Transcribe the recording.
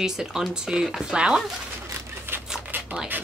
It onto a flower like